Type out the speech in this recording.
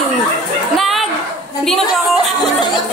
Hindi na po ako.